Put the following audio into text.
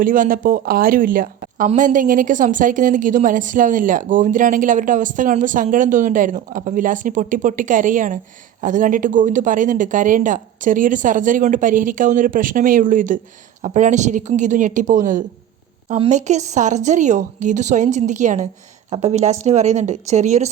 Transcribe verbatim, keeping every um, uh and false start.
വന്നപ്പോൾ ആരുമില്ല. അമ്മ എന്താ ഇങ്ങനെയൊക്കെ സംസാരിക്കുന്നതെന്ന് ഗീതു മനസ്സിലാവുന്നില്ല. ഗോവിന്ദനാണെങ്കിൽ അവരുടെ അവസ്ഥ കാണുമ്പോൾ സങ്കടം തോന്നുന്നുണ്ടായിരുന്നു. അപ്പം വിലാസിനി പൊട്ടി പൊട്ടി കരയാണ്. അത് കണ്ടിട്ട് ഗോവിന്ദ് പറയുന്നുണ്ട്, കരയണ്ട, ചെറിയൊരു സർജറി കൊണ്ട് പരിഹരിക്കാവുന്നൊരു പ്രശ്നമേ ഉള്ളൂ ഇത്. അപ്പോഴാണ് ശരിക്കും ഗീതു ഞെട്ടിപ്പോകുന്നത്. അമ്മയ്ക്ക് സർജറിയോ? ഗീതു സ്വയം ചിന്തിക്കുകയാണ്. അപ്പം വിലാസിനി പറയുന്നുണ്ട്, ചെറിയൊരു